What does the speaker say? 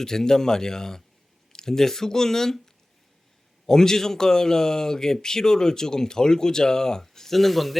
된단 말이야. 근데 수구는 엄지손가락의 피로를 조금 덜고자 쓰는 건데.